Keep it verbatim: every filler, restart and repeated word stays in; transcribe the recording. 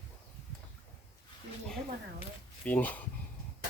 ปีนี้ไม่มาหาวเลย ปีนี้